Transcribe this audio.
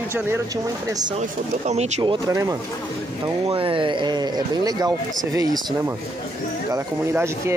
Rio de Janeiro eu tinha uma impressão e foi totalmente outra, né, mano? Então é bem legal você ver isso, né, mano? Cada comunidade que